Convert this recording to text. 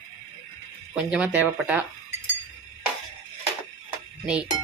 கொஞ்சமாக தேவைப்பட்டால் நெய்.